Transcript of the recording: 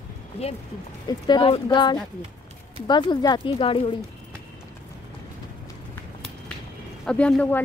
ये इस पे रोड गाड़ी बस उस जाती है, गाड़ी उड़ी। अभी हम लोग वाले।